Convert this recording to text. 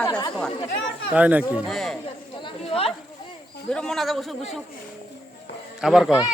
তাই নাকি? হ্যাঁ। বেরো মনা যাবো বসু বসু। আবার কও।